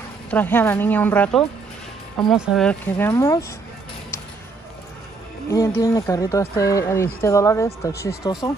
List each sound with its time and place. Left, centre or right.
0.3 s speech: centre
5.5 s speech: centre